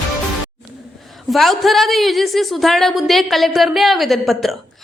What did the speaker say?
વાવ-થરાદ UGC સુધારણા મુદ્દે કલેક્ટરને આવેદનપત્ર.